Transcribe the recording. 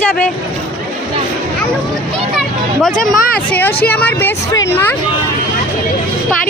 যাবে। বলছে মা শ্রেয়সী আমার বেস্ট ফ্রেন্ড মা। পারি।